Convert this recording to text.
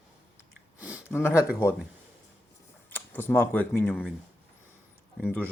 Ну, енергетик годний. По смаку, як мінімум, він. Він дуже.